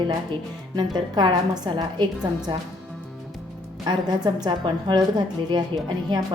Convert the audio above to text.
आहे. नंतर काळा मसाला 1 चमचा, अर्धा चमचा आपण हळद घातलेली आहे आणि हे आपण.